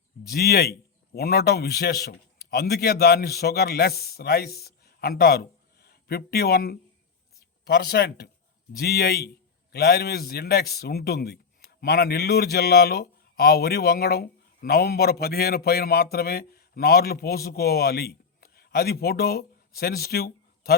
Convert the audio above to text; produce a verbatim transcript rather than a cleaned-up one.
GI ఉండటం విశేషం. అందుకే దాన్ని sugar less rice అంటారు. Fifty one percent G I glycemic index ఉంటుంది. మన నెల్లూరు జిల్లాలో ఆ వరి వంగడం నవంబర్ పదిహేను పైన మాత్రమే నార్లు పోసుకోవాలి. అది ఫోటో సెన్సిటివ్.